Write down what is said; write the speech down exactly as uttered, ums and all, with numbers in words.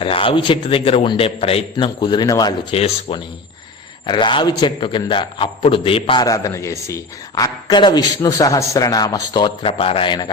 రావి చెట్టు దగ్గర ఉండే ప్రయత్నం కుదిరిన వాళ్ళు చేసుకొని రావి చెట్టు కింద అప్పుడు దీపారాధన చేసి అక్కడ విష్ణు సహస్రనామ స్తోత్ర పారాయణ.